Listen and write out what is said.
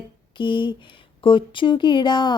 കൊച്ചുകിടാ.